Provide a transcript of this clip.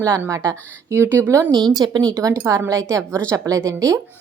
అనమాట. యూట్యూబ్లో నేను చెప్పిన ఇటువంటి ఫార్ములా అయితే ఎవ్వరూ చెప్పలేదండి.